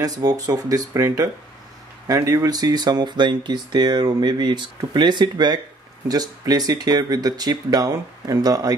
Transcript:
Box of this printer, and you will see some of the ink is there, or maybe it's to place it back, just place it here with the chip down and the